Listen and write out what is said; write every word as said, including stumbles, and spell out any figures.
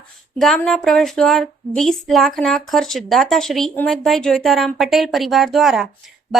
ગામના પ્રવેશદ્વાર વીસ લાખના ખર્ચ દાતાશ્રી ઉમેદભાઈ જોઈતારામ પટેલ પરિવાર દ્વારા.